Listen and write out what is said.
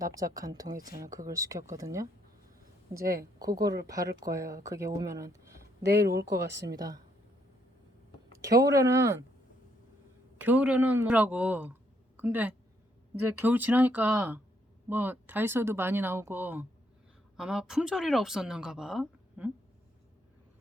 납작한 통 있잖아. 그걸 시켰거든요. 이제 그거를 바를 거예요. 그게 오면은 내일 올 것 같습니다. 겨울에는 뭐라고. 근데 이제 겨울 지나니까 뭐 다이소도 많이 나오고 아마 품절이라 없었는가 봐. 응?